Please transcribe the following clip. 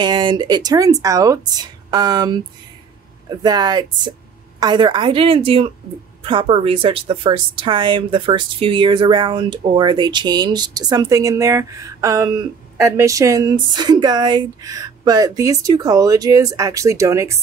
And it turns out that either I didn't do proper research the first time, the first few years around, or they changed something in their admissions guide. But these two colleges actually don't